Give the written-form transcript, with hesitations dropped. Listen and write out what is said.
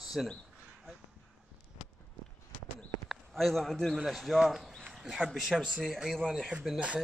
السنة. أيضا عندنا من الأشجار الحب الشمسي، أيضا يحب النحل.